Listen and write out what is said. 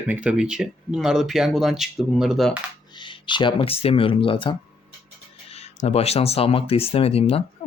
Etmek tabii ki. Bunlar da piyangodan çıktı. Bunları da şey yapmak istemiyorum zaten. Yani baştan salmak da istemediğimden.